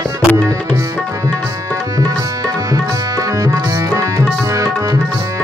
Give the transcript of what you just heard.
(no speech)